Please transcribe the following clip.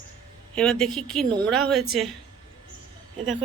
এবার দেখি কি নোংরা হয়েছে। এ দেখো।